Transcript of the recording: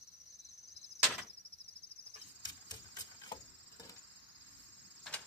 (no speech)